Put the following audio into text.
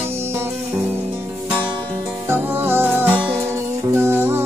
Akin ka.